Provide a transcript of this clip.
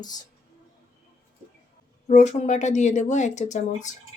রসুন বাটা দিয়ে দেব 1 চা চামচ।